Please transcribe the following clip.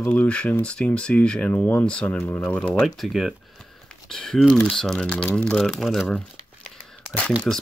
Evolution, Steam Siege, and 1 Sun and Moon. I would have liked to get 2 Sun and Moon, but whatever. I think this